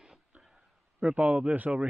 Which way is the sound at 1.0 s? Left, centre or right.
Right.